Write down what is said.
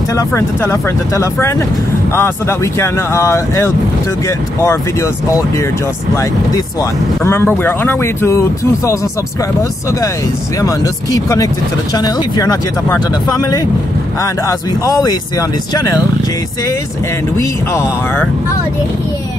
Tell a friend to tell a friend to tell a friend, so that we can help to get our videos out there just like this one. Remember, we are on our way to 2,000 subscribers. So guys, yeah man, just keep connected to the channel if you're not yet a part of the family. And as we always say on this channel, Jay says, and we are out of here.